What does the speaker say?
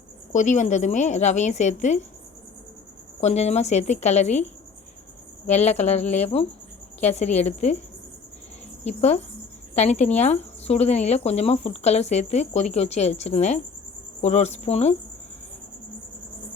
கொதி வந்ததுமே ரவையும் சேர்த்து கொஞ்சம் கொஞ்சமாக சேர்த்து கிளறி வெள்ளை கலர்லேயும் கேசரி எடுத்து இப்போ தனித்தனியாக சுடுதண்ணியில் கொஞ்சமாக ஃபுட் கலர் சேர்த்து கொதிக்க வச்சு வச்சுருந்தேன். ஒரு ஒரு ஸ்பூனு.